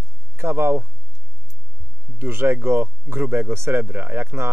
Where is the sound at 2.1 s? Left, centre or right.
Right.